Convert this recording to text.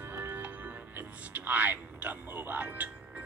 It's time to move out.